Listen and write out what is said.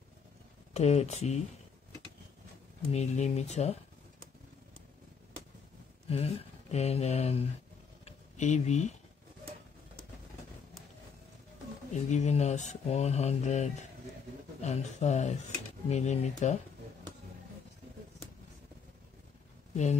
30 millimeter. Then AB is giving us 105 millimeter. Then